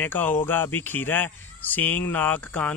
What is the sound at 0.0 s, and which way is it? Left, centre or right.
Speech, centre.